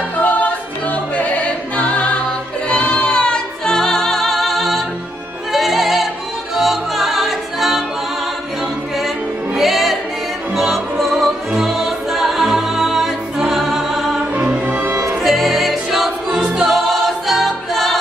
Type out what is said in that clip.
Kościołem na krańcach wybudować na pamiątkę wiernym poklon rozańca. Chce ksiądz kustosz.